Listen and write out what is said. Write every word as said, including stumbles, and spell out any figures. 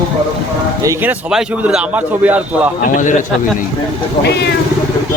এইখানে সবাই ছবি তুলেছে, আমার ছবি আর তোলা। আমাদেরও ছবি নেই।